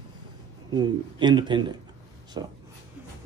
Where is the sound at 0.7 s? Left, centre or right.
Centre.